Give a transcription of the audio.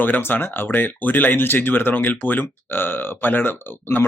Programmes ആണ്. അവിടെ ഒരു ലൈനിൽ ചേഞ്ച് വരുത്തണമെങ്കിൽ പോലും പല നമ്മൾ.